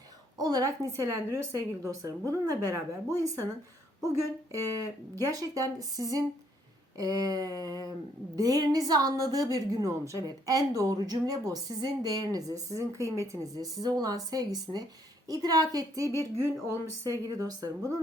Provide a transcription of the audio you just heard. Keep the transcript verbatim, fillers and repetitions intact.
Olarak nitelendiriyor sevgili dostlarım. Bununla beraber bu insanın bugün e, gerçekten sizin e, değerinizi anladığı bir gün olmuş. Evet, en doğru cümle bu. Sizin değerinizi, sizin kıymetinizi, size olan sevgisini idrak ettiği bir gün olmuş sevgili dostlarım. Bunun